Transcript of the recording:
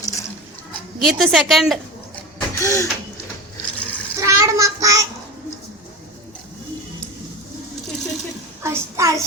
Geethu second. Third మక్కాయ్. First.